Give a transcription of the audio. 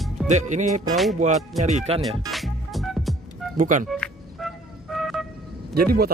Dek, ini perahu buat nyari ikan ya? Bukan. Jadi buat